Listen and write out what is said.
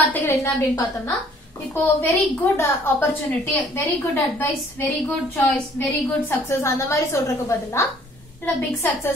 வார்த்தைகள் என்ன அப்படின்னு பார்த்தோம்னா, இப்போ very good opportunity, very good advice, very good choice, very good success அந்த மாதிரி சொல்றதுக்கு பதிலா, இல்ல பிக் சக்சஸ்.